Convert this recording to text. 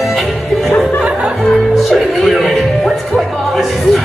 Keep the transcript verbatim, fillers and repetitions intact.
Should we leave? What's going on?